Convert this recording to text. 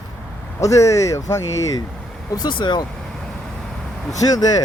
어제 영상이 없었어요. 쉬는데.